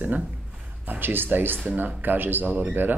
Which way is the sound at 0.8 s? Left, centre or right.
Right.